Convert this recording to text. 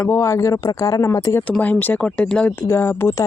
ಅನುಭವ ಆಗಿರೋ ಪ್ರಕಾರ ನಮ್ಮ ಅತ್ತಿಗೆ ತುಂಬ ಹಿಂಸೆ ಕೊಟ್ಟಿದ್ಲು ಭೂತ.